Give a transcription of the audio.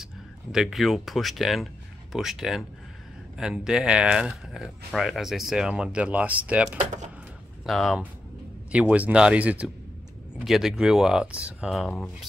The grill pushed in, pushed in, and then, right, as I say, I'm on the last step. It was not easy to get the grill out.